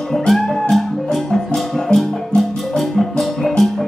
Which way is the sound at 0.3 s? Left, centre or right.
Centre.